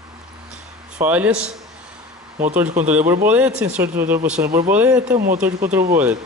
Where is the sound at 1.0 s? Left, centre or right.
Centre.